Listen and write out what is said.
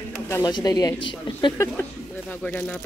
Da loja da Eliette. Vou levar o guardanapo.